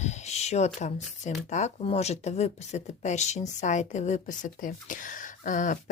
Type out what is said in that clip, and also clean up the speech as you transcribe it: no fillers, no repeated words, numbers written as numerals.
Що там з цим, так? Ви можете виписати перші інсайти, виписати.